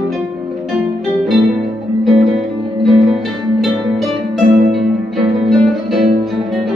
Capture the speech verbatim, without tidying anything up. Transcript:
(no speech)